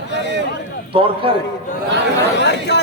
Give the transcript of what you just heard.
দরকারি।